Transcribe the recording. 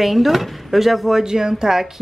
Eu já vou adiantar aqui.